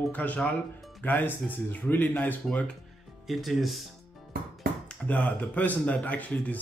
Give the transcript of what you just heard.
Kajal. Guys, this is really nice work. It is the person that actually